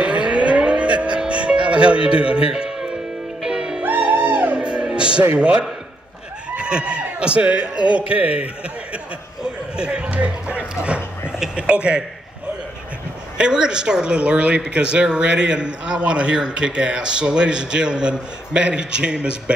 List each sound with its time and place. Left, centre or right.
0.0 s music: right
2.5 s music: centre
4.0 s music: right
5.4 s a man's voice: right
8.9 s speech: right
13.4 s speech: right